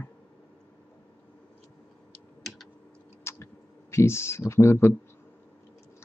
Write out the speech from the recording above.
Piece of Milliput.